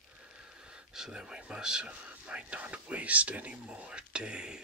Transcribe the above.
so that we might not waste any more days.